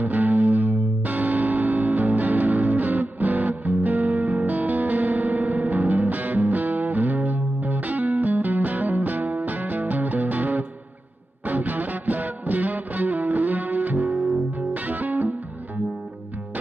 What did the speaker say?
(no speech)